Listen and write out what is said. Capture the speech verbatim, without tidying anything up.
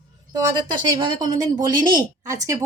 তোমাদের তো সেইভাবে কোনোদিন বলিনি, আজকে।